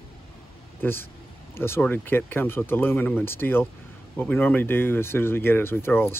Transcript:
This assorted kit comes with aluminum and steel. What we normally do as soon as we get it is we throw all the